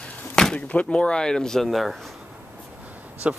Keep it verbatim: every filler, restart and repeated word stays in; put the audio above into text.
So you can put more items in there. So.